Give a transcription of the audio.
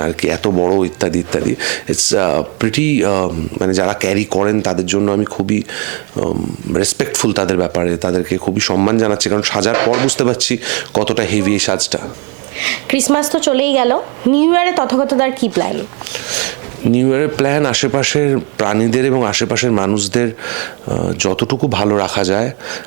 আর কি, এত বড় ইত্যাদি ইত্যাদি। It's pretty, মানে যারা ক্যারি করেন তাদের জন্য আমি খুবই রেসপেক্টফুল তাদের ব্যাপারে, তাদেরকে খুবই সম্মান জানাচ্ছি, কারণ সাজার পর বুঝতে পারছি কতটা হেভি এই সাজটা। ক্রিসমাস তো চলেই গেল, নিউ ইয়ারে তথাগতদার কি প্ল্যান? নিউ ইয়ারের প্ল্যান আশেপাশের প্রাণীদের এবং আশেপাশের মানুষদের যতটুকু ভালো রাখা যায়।